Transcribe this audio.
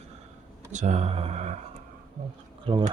자, 그러면.